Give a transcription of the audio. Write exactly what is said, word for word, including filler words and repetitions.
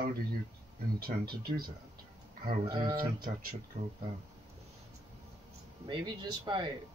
How do you intend to do that? How do you Uh, think that should go about? Maybe just by.